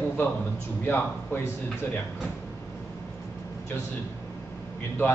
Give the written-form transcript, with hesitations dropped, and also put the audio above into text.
部分我们主要会是这两个，就是云端。